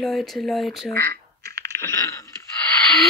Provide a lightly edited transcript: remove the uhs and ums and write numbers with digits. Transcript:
Leute, Leute.